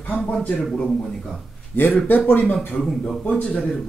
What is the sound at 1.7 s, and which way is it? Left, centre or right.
Speech, left.